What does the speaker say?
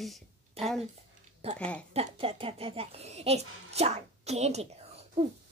Perth. It's gigantic. Ooh.